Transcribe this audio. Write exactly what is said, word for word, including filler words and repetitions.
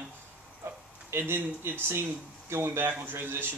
Uh, and then it seemed going back on transition.